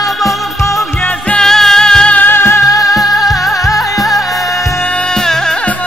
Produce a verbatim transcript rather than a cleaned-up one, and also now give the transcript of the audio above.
Balık balık gezer.